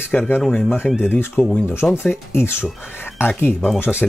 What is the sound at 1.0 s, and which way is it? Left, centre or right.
Speech, left.